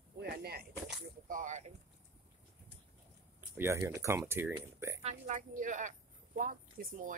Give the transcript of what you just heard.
We are now at the River Garden. Y'all hearing the commentary in the back. How you liking your walk this morning?